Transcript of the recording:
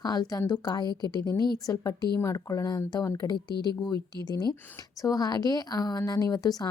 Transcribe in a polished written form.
ಹಾಲು ತಂದು ಕಾಯಕ್ಕೆ ಇಟ್ಟಿದ್ದೀನಿ. ಈಗ ಸ್ವಲ್ಪ ಟೀ ಮಾಡ್ಕೊಳ್ಳೋಣ ಅಂತ ಒಂದು ಕಡೆ ಟೀಗೂ ಇಟ್ಟಿದ್ದೀನಿ. ಸೊ ಹಾಗೆ ನಾನಿವತ್ತು.